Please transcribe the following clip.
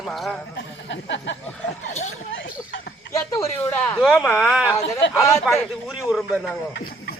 எத்த உரி விடா? தோமா. அதெல்லாம் அளவு பார்க்கறதுக்கு உரி விடுறோம் பாரு நாங்க.